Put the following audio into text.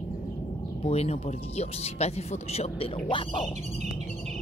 Bueno, por Dios, si parece Photoshop de lo guapo.